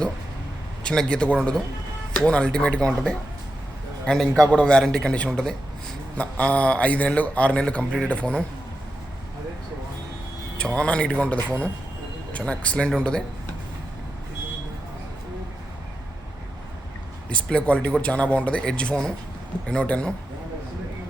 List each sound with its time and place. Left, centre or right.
0.9 s speech: centre
10.8 s speech: centre
17.2 s speech: centre